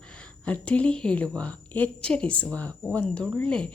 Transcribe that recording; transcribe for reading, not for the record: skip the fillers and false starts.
ತಿಳಿ ಹೇಳುವ, ಎಚ್ಚರಿಸುವ ಒಂದೊಳ್ಳೆ.